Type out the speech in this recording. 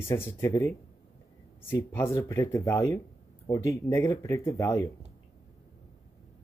Sensitivity, C. Positive predictive value, or D. Negative predictive value.